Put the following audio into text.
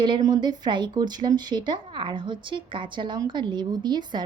তেলের মধ্যে ফ্রাই করছিলাম সেটা, আর হচ্ছে কাঁচা লঙ্কা লেবু দিয়ে সার্ভ।